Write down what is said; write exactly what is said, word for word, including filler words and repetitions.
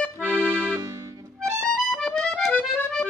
(no speech)